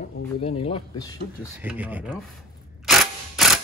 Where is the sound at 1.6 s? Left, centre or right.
Centre.